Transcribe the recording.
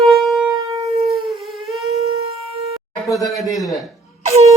একটু জায়গায় দিয়ে দেবে।